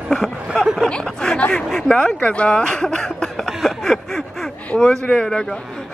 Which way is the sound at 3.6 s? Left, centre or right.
Centre.